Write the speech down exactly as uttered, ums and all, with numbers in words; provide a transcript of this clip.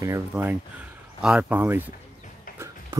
And everything. I finally